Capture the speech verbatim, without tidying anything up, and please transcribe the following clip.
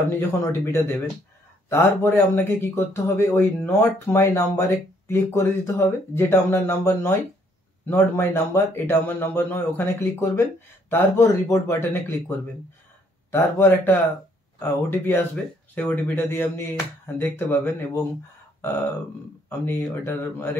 আপনি যখন ওটিপিটা দেবেন, তারপরে আপনাকে কি করতে হবে, ওই not my নাম্বারে ক্লিক করে দিতে হবে, যেটা আপনার নাম্বার নয়, not my number, এটা আমার নাম্বার নয়, ওখানে ক্লিক করবেন। তারপর রিপোর্ট বাটনে ক্লিক করবেন। তারপর একটা ওটিপি আসবে, সেই ওটিপিটা দিয়ে আপনি দেখতে পাবেন এবং আপনি ওটার।